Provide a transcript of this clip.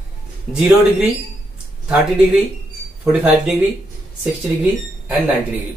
0 degree, 30 degree, 45 degree, 60 degree and 90 degree.